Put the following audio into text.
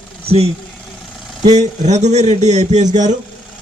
Shri K రఘువీర్ Reddy IPS గారు.